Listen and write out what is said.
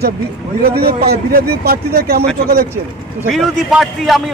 বিরোধী প্রার্থীদের কেমন চোখে দেখছেন? বিরোধী প্রার্থী আমি।